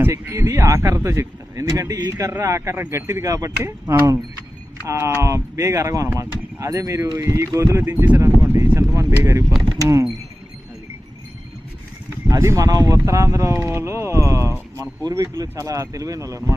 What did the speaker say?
చెక్కిది ఆ కర్రతో చెక్కుతారు, ఎందుకంటే ఈ కర్ర ఆ కర్ర గట్టిది కాబట్టి అవును. ఆ బేగ అరగం అనమాట. అదే మీరు ఈ గోతులో దించేసారు అనుకోండి, ఈ చింతమని బేగ అరిగిపోతుంది. అది మన ఉత్తరాంధ్రలో మన పూర్వీకులు చాలా తెలివైన వాళ్ళు అనమాట.